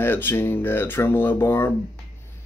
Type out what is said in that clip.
Matching tremolo bar.